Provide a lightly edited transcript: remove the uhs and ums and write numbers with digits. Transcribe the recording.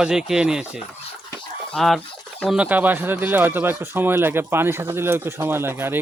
সহজেই খেয়ে নিয়েছে। আর অন্য খাবারের সাথে দিলে হয়তো বা একটু সময় লাগে, পানির সাথে দিলেও একটু সময় লাগে। আর।